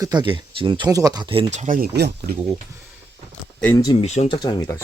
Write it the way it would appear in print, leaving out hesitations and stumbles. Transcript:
깨끗하게 지금 청소가 다 된 차량이고요. 그리고 엔진 미션 짝짝입니다.